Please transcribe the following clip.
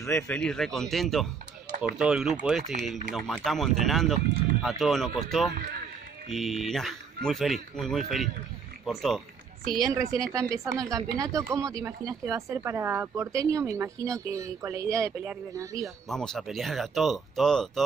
Re feliz, re contento por todo el grupo este que nos matamos entrenando, a todos nos costó y nada, muy feliz, muy, muy feliz por todo. Si bien recién está empezando el campeonato, ¿cómo te imaginas que va a ser para Porteño? Me imagino que con la idea de pelear bien arriba. Vamos a pelear a todo, todo, todo.